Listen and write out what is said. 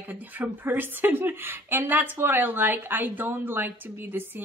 A different person, and that's what I like. I don't like to be the same.